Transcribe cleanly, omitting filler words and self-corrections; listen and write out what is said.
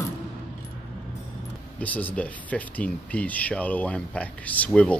This is the 15-piece shallow impact swivel.